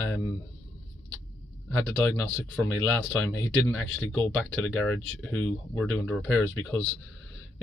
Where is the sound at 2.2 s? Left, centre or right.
Centre.